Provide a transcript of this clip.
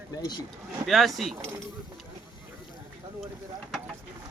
82. 82.